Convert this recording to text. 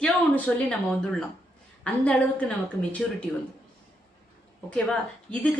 ஒன்று சொல்லி நம்ம வந்துடலாம். அந்த அளவுக்கு நமக்கு மெச்சூரிட்டி வந்து ஓகேவா? இதுக்கு.